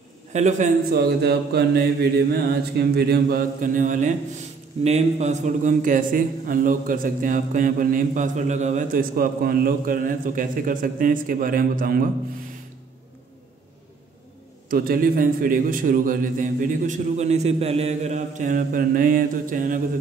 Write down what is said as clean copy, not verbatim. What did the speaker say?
Hello friends, स्वागत है आपका नए वीडियो में। आज के हम वीडियो में बात करने वाले हैं नेम पासवर्ड को हम कैसे अनलॉक कर सकते हैं। आपका यहाँ पर नेम पासवर्ड लगा हुआ है तो इसको आपको अनलॉक करना है, तो कैसे कर सकते हैं इसके बारे में बताऊंगा। तो चलिए फ्रेंड्स, वीडियो को शुरू कर लेते हैं। वीडियो को शुरू करने से पहले अगर आप चैनल पर नए हैं तो चैनल को